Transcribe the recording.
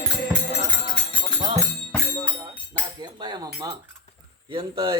అమ్మా, నాకేం భయం అమ్మా, ఎంత.